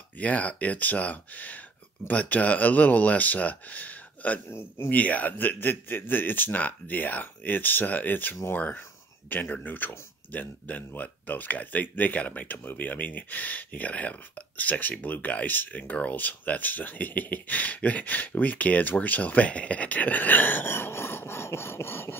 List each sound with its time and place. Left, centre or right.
0.2 s speech: left
4.5 s a man's voice: left
4.8 s speech: left